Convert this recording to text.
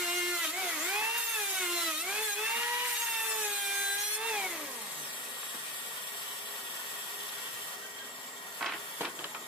(no speech)